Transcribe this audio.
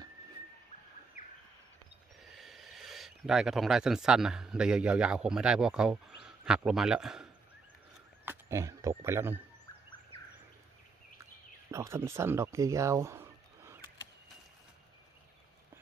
ได้กระทงได้สั้นๆนะแต่ยาวๆคงไม่ได้เพราะเขาหักลงมาแล้ว ตกไปแล้วนั่น ดอกสั้นๆดอกยาวๆ